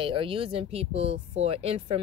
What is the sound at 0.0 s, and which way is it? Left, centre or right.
Speech, right.